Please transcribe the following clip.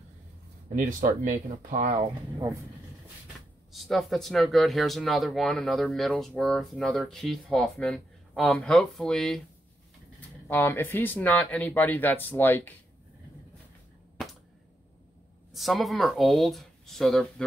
I need to start making a pile of stuff that's no good. Here's another one, another Middlesworth, another Keith Hoffman. Hopefully, if he's not anybody that's like, some of them are old, so they're